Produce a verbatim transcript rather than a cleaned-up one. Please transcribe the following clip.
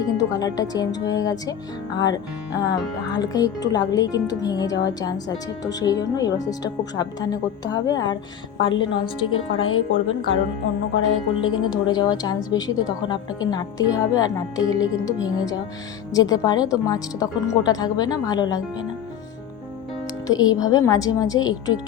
কিন্তু কালারটা চেঞ্জ হয়ে গেছে, আর হালকা একটু লাগলেই কিন্তু ভেঙে যাওয়ার চান্স আছে। তো সেই জন্য এই প্রসেসটা খুব সাবধানে করতে হবে। আর পারলে ননস্টিকের কড়াইয়ে করবেন, কারণ অন্য কড়াইয়ে করলে কিন্তু ধরে যাওয়ার চান্স বেশি। তো তখন আপনাকে নাড়তেই হবে, আর নাড়তে গেলে কিন্তু ভেঙে যাওয়া যেতে পারে। তো মাছটা তখন গোটা থাকবে না, ভালো লাগবে না। তো এইভাবে মাঝে মাঝে একটু একটু।